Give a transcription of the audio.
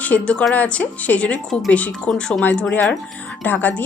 সেদ্ধ করা আছে, সেই জন্য খুব বেশিক্ষণ সময় ধরে আর ঢাকা দিয়ে।